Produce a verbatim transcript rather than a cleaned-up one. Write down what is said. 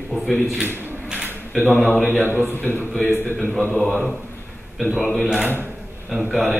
O felicit pe doamna Aurelia Grosu pentru că este pentru a doua oară, pentru al doilea an, în care